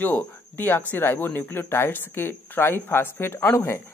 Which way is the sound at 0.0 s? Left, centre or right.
Left.